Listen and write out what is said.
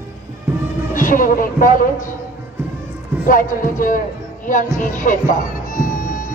Siliguri College, flight leader Yanji Sherpa.